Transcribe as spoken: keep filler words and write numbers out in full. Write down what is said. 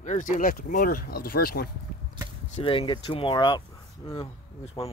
There's the electric motor of the first one. See if I can get two more out. Uh, at least one.